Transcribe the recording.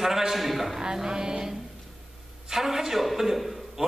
사랑하십니까? 아멘. 사랑하죠. 근데